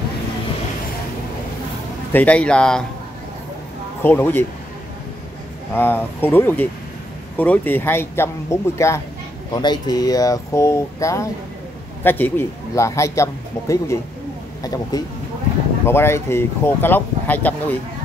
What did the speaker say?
Thì đây là khô nè quý vị, khô đuối quý vị, khô đuối thì 240k. Còn đây thì khô cá cá chỉ quý vị là 200 một ký quý vị, 200 một ký. Còn ở đây thì khô cá lóc 200 quý vị.